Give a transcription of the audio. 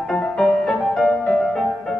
(no speech)